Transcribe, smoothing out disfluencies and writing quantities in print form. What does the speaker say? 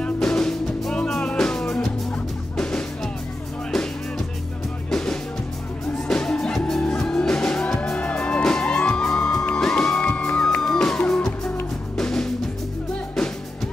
Will not load. So I need you to take the fucking videos for me.